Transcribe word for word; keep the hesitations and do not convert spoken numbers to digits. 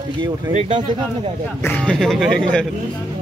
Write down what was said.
क्योंकि उठने। Break dance देखा आपने क्या क्या?